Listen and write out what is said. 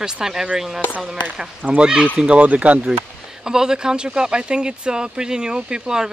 First time ever in South America. And what do you think about the country? About the country club, I think it's pretty new. People are